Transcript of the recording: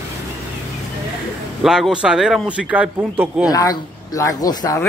Lagozaderamusical.com. La gozadera.